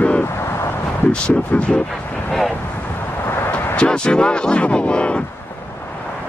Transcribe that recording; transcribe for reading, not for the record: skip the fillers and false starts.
He surfaces up. Jesse, leave him alone.